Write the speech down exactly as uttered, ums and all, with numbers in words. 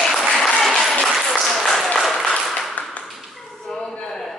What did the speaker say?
So good.